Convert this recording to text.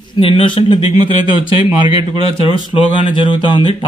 నిన్న వచ్చినట్లు దిగుమతులు అయితే వచ్చాయి. మార్కెట్ కూడా చాలా స్లోగానే జరుగుతూ ఉంది.